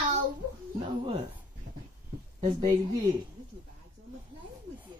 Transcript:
No what? That's Baby Pig. Little bags on the plane with you.